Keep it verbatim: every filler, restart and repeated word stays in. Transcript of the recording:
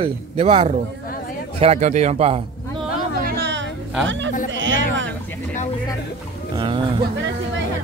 De barro. ¿Será que no te dieron paja? No, bueno. ¿Ah? No sé. Ah.